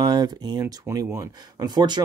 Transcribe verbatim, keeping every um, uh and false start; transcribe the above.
And twenty-one. Unfortunately,